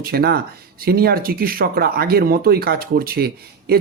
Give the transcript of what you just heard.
না। সিনিয়র চিকিৎসকরা আগের মতোই কাজ করছে।